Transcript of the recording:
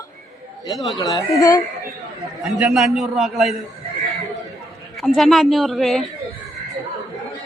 ഏത് മക്കളെ? ഇത്. അഞ്ചെണ്ണം 500 രൂപ മക്കളെ ഇത്. അഞ്ചെണ്ണം 500 രൂപ.